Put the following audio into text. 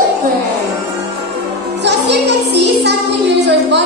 So as you can see, Sunpreneurs or